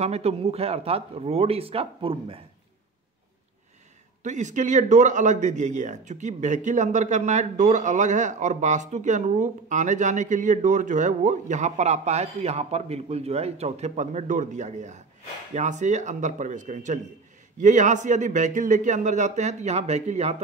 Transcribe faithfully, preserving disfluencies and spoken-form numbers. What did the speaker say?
में तो मुख है, अर्थात रोड इसका पूर्व में है। तो इसके लिए डोर अलग दे दिया गया है, चूंकि व्हीकल अंदर करना है डोर अलग है, और वास्तु के अनुरूप आने जाने के लिए डोर जो है वो यहाँ पर आता है, तो यहाँ पर बिल्कुल जो है चौथे पद में डोर दिया गया है, यहाँ से ये अंदर प्रवेश करें। चलिए, ये यहाँ से यदि व्हीकल लेके अंदर जाते हैं तो यहाँ व्हीकल यहाँ तक।